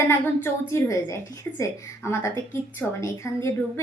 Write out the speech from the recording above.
একদম চৌচির হয়ে যায়, ঠিক আছে? আমার তাতে কিচ্ছু হবে না, এখান দিয়ে ঢুকবে।